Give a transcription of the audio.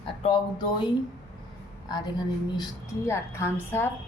আর টক দই, আর এখানে মিষ্টি আর থামস আপ।